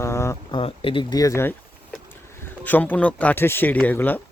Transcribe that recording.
এদিক দিয়ে যাই, সম্পূর্ণ কাঠের সিঁড়ি এগুলা।